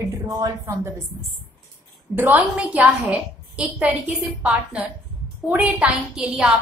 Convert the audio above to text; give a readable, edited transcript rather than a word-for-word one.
Withdrawal from the business. Drawing में क्या है, एक तरीके से पार्टनर थोड़े टाइम के लिए।